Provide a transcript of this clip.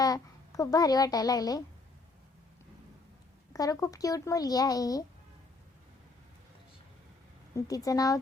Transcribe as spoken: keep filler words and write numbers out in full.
खूप भारी वाटायला लागले. खरं खूप क्यूट मुलगी आहे ही. तिचं नाव.